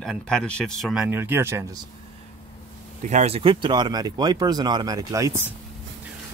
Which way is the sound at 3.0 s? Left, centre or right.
Right.